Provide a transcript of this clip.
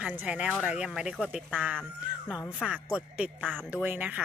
พัน Channel อะไรยังไม่ได้กดติดตาม น้องฝากกดติดตามด้วยนะคะ